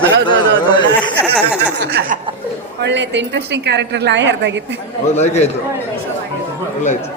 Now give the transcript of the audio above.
ಒಳ್ಳೆ interesting character ಲಾಯರ್ದಾಗಿತ್ತು. ಹೌದು, like ಆಯ್ತು, ಒಳ್ಳೆ ಆಯ್ತು.